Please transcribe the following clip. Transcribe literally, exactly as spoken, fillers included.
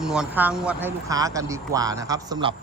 ำนวณค่างวดให้ลูกค้ากันดีกว่านะครับสำหรับ